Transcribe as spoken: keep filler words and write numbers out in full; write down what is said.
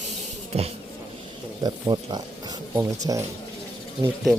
แบตหมดละโอ้ไม่ใช่ นี่เต็ม